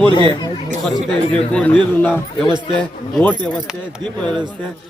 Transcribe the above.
ಊರಿಗೆ ಸ್ವಚ್ಛತೆ ಇರಬೇಕು, ನೀರಿನ ವ್ಯವಸ್ಥೆ, ರೋಡ್ ವ್ಯವಸ್ಥೆ, ದೀಪ ವ್ಯವಸ್ಥೆ.